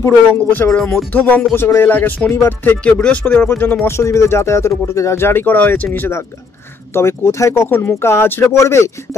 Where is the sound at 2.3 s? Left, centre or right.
Left.